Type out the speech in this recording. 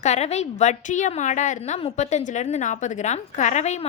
கறவை வற்றிய மாடாக இருந்தால் 35லேருந்து 40 கிராம், கறவை.